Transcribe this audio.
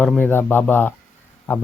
మీద బాబా. ఆ.